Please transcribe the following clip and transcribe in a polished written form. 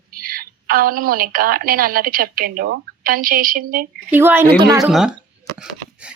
అవును మోనిక, నేను అన్నది చెప్పిండు, తను చేసింది. ఇగో ఆయనతో ఏం అడుగు. చేసినా?